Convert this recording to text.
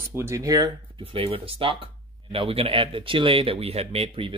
Spoons in here to flavor the stock. Now we're gonna add the chile that we had made previously.